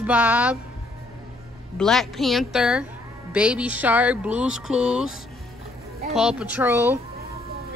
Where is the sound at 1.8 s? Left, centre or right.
Centre.